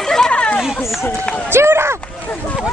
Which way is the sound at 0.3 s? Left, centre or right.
Left.